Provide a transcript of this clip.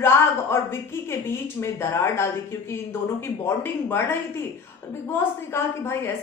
अनुराग और विक्की के बीच में दरार डाल दी, क्योंकि इन दोनों की बॉन्डिंग बढ़ रही थी और बिग बॉस ने कहा कि भाई ऐसे।